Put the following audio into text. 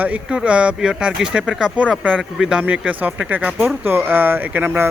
একটু টার্কিশ টাইপের কাপড়, আপনার খুবই দামি একটা সফট একটা কাপড়। তো এখানে আমরা